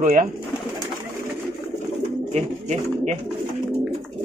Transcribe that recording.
Bro ya. Oke.